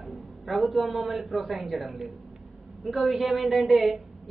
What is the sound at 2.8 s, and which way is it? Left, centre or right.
A woman's voice, centre.